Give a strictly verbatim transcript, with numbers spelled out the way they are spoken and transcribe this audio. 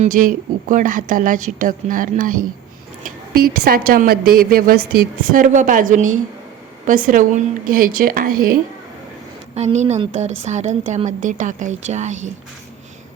म्हणजे उकड हाताला चिटकणार नाही. पीठ साच्यामध्ये व्यवस्थित सर्व बाजूनी पसरवून घ्यायचे आहे आणि नंतर सारण त्यामध्ये टाकायचे आहे.